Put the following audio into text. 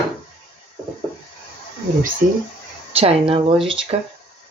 Русі. Чайна ложечка.